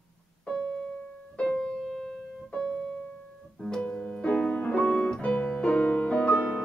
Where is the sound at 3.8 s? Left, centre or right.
Left.